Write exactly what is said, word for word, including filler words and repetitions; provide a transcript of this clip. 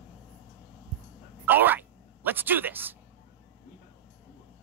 All right, let's do this.